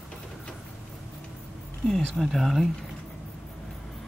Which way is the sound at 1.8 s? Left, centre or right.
Centre.